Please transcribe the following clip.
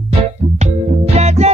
Jah Jah.